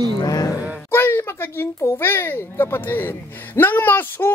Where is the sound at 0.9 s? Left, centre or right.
Left.